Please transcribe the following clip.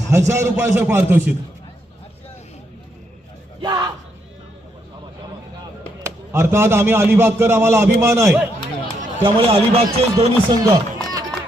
1000 रुपयाचं पारितोषिक. अर्थात आम्ही अलिबागकर, आम्हाला अभिमान आहे, त्यामुळे अलिबागचेच दोन्ही संघ.